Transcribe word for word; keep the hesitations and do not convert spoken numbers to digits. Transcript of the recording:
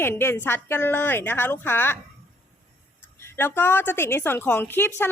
ห็นเด่นชัดกันเลยนะคะ ลูกค้า แล้วก็จะติดในส่วนของครีบฉ